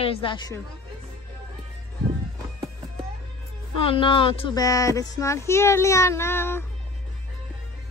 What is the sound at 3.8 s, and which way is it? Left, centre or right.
Speech, left.